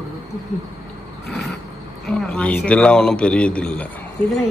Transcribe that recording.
இதெல்லாம் ஒன்றும் பெரிய இது இல்லை. இதெல்லாம்.